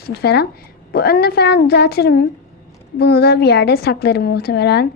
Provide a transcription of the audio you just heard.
Falan. Bu önüne falan düzeltirim. Bunu da bir yerde saklarım muhtemelen.